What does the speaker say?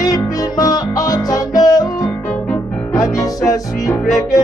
Deep in my heart I know I this a sweet reggae.